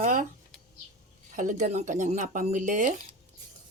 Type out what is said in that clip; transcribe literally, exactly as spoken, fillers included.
Halaga ng kanyang napamili.